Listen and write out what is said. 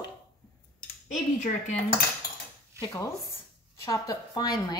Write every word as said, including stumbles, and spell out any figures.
Baby gherkin pickles, chopped up finely.